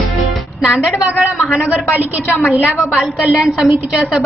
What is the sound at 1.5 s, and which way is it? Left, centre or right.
Speech, left.